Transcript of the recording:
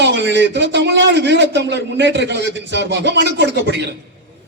காவல் நிலையத்தில் தமிழ்நாடு வீரத்தமிழர் முன்னேற்ற கழகத்தின் சார்பாக மனு கொடுக்கப்படுகிறது.